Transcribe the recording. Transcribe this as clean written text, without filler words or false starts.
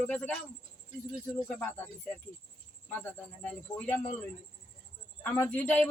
গেছে গা, কিছু কিছু লোকে বাধা দিছে আর কি, বাধা দেয় না, নাইলে বইরা মল লইল আমার যেটাই।